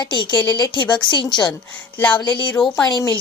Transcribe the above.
केलेले ठिबक सिंचन, लावलेली रोप आणि.